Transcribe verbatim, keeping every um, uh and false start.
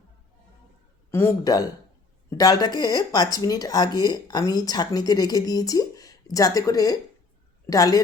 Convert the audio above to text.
মুগ ডাল। ডালটাকে পাঁচ মিনিট আগে আমি ছাঁকনিতে রেখে দিয়েছি, যাতে করে ডালের।